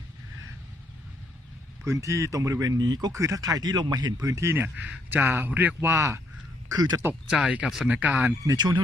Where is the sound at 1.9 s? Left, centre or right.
Centre.